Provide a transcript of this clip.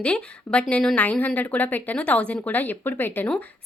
But నేను 900 కూడా పెట్టాను, 1000 కూడా ఎప్పుడు పెట్టాను.